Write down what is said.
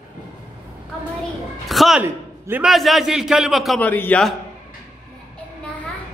قمرية. خالد، لماذا هذه الكلمة قمرية؟ لأنها.